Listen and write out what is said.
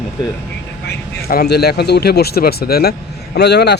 আলহামদুলিল্লাহ, এখন তো উঠে বসতে পারছে, তাই না? আমরা যখন